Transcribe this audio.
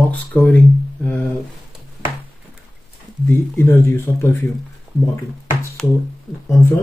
Box covering the Energiosa perfume bottle. So on front.